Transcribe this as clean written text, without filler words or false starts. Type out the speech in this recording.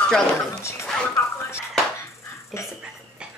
Struggling.